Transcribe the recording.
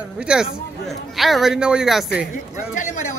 Regis, I already know what you guys say.